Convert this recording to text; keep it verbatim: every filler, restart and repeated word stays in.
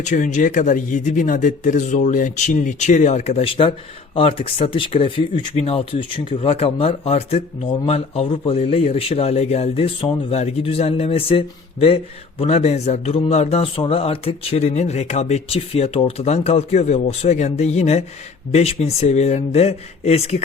Ay önceye kadar yedi bin adetleri zorlayan Çinli Chery arkadaşlar, artık satış grafiği üç bin altı yüz, çünkü rakamlar artık normal Avrupalı ile yarışır hale geldi. Son vergi düzenlemesi ve buna benzer durumlardan sonra artık Chery'nin rekabetçi fiyatı ortadan kalkıyor ve Volkswagen'de yine beş bin seviyelerinde eski.